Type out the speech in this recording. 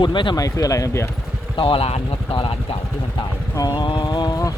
นไว้ทำไมคืออะไรนะเบียร์ ตอลานครับตอลานเก่าที่มันตาย อ๋อ